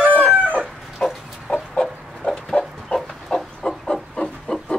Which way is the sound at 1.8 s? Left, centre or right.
Centre.